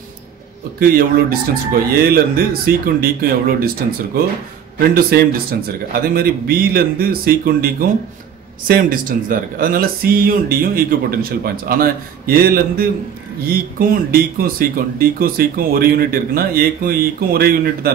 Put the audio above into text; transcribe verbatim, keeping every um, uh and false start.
க்கு எவ்வளோ டிஸ்டன்ஸ் இருக்கோ, ஏலேருந்து சிக்கும் டிக்கும் எவ்வளோ டிஸ்டன்ஸ் இருக்கோ ரெண்டும் சேம் டிஸ்டன்ஸ் இருக்குது. அதே மாதிரி பிலேருந்து சிக்கும் டிக்கும் சேம் டிஸ்டன்ஸ் தான் இருக்குது. அதனால சியும் டியும் equi potential points. ஆனால் ஏலேருந்து இக்கும் டிக்கும் சிக்கும் டிக்கும் சிக்கும் ஒரு யூனிட் இருக்குன்னா ஏக்கும் இக்கும் ஒரே யூனிட் தான்.